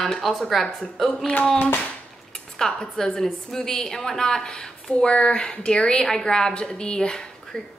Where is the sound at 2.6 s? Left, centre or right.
Centre.